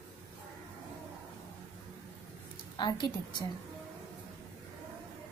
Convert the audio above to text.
Architecture.